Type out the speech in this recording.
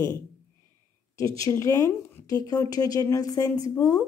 Dear children, take out your general science book.